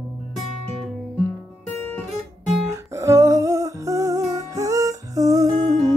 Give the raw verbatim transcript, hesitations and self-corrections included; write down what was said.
Oh, oh, oh, oh.